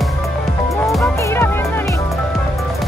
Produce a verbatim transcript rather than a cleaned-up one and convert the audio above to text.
もうお化けいらへんのに。